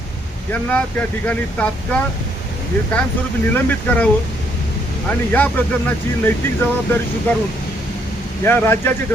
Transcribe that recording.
यांना त्या ठिकाणी तात्काळ कायमस्वरूपी निलंबित करावं आणि या प्रकरणाची नैतिक जबाबदारी स्वीकारून या राज्याचे.